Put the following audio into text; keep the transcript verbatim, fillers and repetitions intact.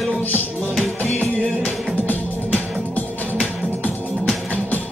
Los maniquíes.